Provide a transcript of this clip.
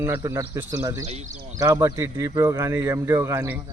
ఉన్నట్టు నడిపిస్తున్నది. కాబట్టి డిపిఓ కానీ ఎండిఓ కానీ.